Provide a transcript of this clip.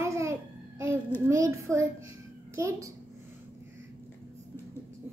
I made for kids.